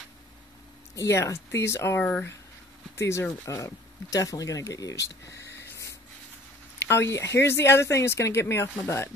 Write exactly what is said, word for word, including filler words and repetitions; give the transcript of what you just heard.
Yeah, these are, these are uh, definitely gonna get used. Oh yeah, here's the other thing that's gonna get me off my butt.